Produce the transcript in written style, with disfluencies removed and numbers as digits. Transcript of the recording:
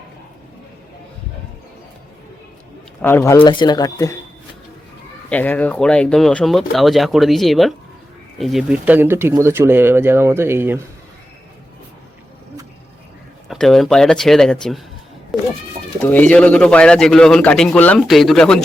আর ভালো লাগছে না কাটতে, একা একা করা একদমই অসম্ভব। তাও যা করে দিয়েছি। এবার এই যে বিটটা কিন্তু ঠিক মতো চলে যাবে এবার জায়গা মতো। এই যে, তো এবার পায়রাটা ছেড়ে দেখাচ্ছি। তো এই যে হলো দুটো পায়রা যেগুলো এখন কাটিং করলাম। তো এই দুটো এখন।